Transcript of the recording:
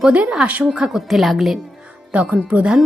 বিপদের আশঙ্কা করতে লাগলেন। তখন প্রধান।